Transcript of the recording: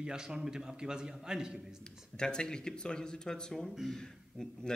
Ja schon mit dem Abgeber sich einig gewesen ist. Tatsächlich gibt es solche Situationen.